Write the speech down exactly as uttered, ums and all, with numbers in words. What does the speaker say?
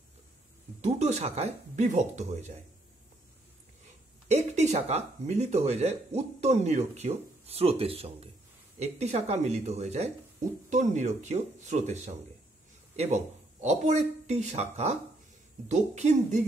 দুটো শাখায় বিভক্ত হয়ে যায়। একটি শাখা মিলিত হয়ে যায় উত্তর নিরক্ষীয় স্রোতের সঙ্গে, একটি শাখা মিলিত হয়ে যায় উত্তর নিরক্ষীয় স্রোতের সঙ্গে এবং অপর একটি শাখা দক্ষিণ দিক।